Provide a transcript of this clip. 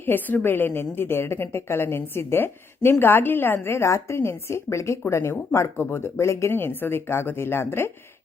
ಹೆಸರುಬೇಳೆ ನೆಂದಿದೆ, 2 ಗಂಟೆ ಕಾಲ ನೆನೆಸಿದ್ದೆ. ನಿಮ್ಗಾಗಲಿಲ್ಲ ಅಂದರೆ ರಾತ್ರಿ ನೆನೆಸಿ ಬೆಳಗ್ಗೆ ಕೂಡ ನೀವು ಮಾಡ್ಕೋಬೋದು. ಬೆಳಗ್ಗೆನೇ ನೆನೆಸೋದಕ್ಕಾಗೋದಿಲ್ಲ ಅಂದರೆ.